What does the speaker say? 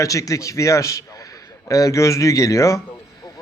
Gerçeklik VR gözlüğü geliyor.